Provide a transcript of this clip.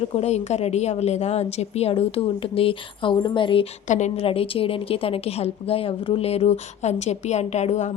కూడా ఇంకా రెడీ అవ్వలేదా అని చెప్పి అడుగుతూ ఉంటుంది. అవును మరి, తనని రెడీ చేయడానికి తనకి హెల్ప్గా ఎవరూ లేరు అని చెప్పి అంటాడు.